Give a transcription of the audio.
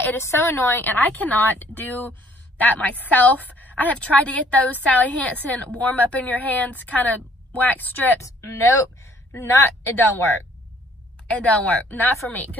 It is so annoying, and I cannot do that myself. I have tried to get those Sally Hansen warm up in your hands kind of wax strips. Nope, not, it don't work. It don't work. Not for me.